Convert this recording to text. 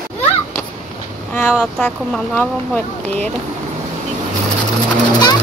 Ela tá com uma nova mangueira.